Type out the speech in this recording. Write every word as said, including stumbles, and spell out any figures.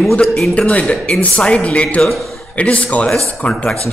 Remove the internal letter, inside letter, it is called as contraction.